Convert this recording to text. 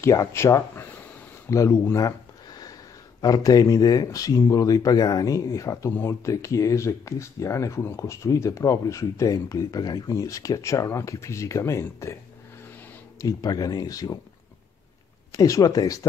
Schiaccia la luna. Artemide, simbolo dei pagani, di fatto molte chiese cristiane furono costruite proprio sui templi dei pagani, quindi schiacciarono anche fisicamente il paganesimo. E sulla testa